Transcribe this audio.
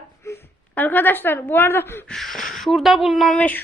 Arkadaşlar, bu arada şurada bulunan ve